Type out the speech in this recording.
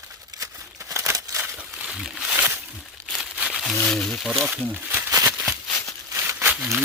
네, 바로 앞에는.